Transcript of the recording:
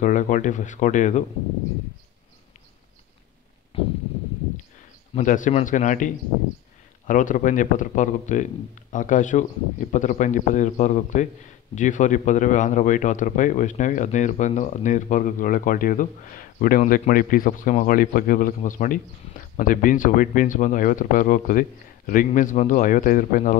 ಒಳ್ಳೆ quality, first quality ಇದು. ಮತ್ತು ಹಸಿಮೆಣಸಿಗೆ ನಾಟಿ 60 ರೂಪಾಯಿಂದ 70 ರೂಪಾಯಿವರೆಗೂ ಹೋಗ್ತದೆ. ಆಕಾಶು 20 ರೂಪಾಯಿಂದ 25 ರೂಪಾಯಿವರೆಗೂ ಹೋಗ್ತದೆ. G4 20 ರೂಪಾಯಿ, ಆಂಧ್ರ ವೈಟು 10 ರೂಪಾಯಿ, ವೈಷ್ಣವಿ 15 ರೂಪಾಯಿಂದ 15 ರೂಪಾಯಿವರೆಗೂ ಹೋಗ್ತದೆ. ಒಳ್ಳೆ ಕ್ವಾಲಿಟಿ ಇದು. ವಿಡಿಯೋ ಒಂದು ಲೈಕ್ ಮಾಡಿ, ಪ್ಲೀಸ್ ಸಬ್ಸ್ಕ್ರೈಬ್ ಮಾಡಿ, ಪಕ್ಕದ ಬೆಲ್ ಪ್ರೆಸ್ ಮಾಡಿ. ಮತ್ತು beans, white beans ಬಂದು 50 ರೂಪಾಯಿವರೆಗೂ ಹೋಗ್ತದೆ. ರಿಂಗ್ ಬೀನ್ಸ್ ಬಂದು 55 ರೂಪಾಯಿಂದ.